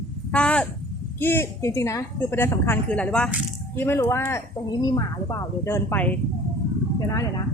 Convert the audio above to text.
ถ้ากี้จริงๆนะ คือประเด็นสำคัญคืออะไรรู้ป่ะกี้ไม่รู้ว่าตรงนี้มีหมาหรือเปล่า เดี๋ยวเดินไป เดี๋ยวนะเดี๋ยวนะ